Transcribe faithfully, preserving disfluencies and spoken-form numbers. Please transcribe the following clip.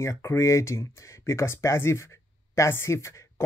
You're creating, because passive passive.